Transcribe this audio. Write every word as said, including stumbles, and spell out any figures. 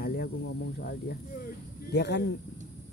Kali aku ngomong soal dia. Dia kan.